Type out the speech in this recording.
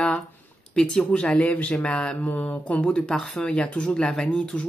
Petit rouge à lèvres, j'ai mon combo de parfum, il y a toujours de la vanille, toujours.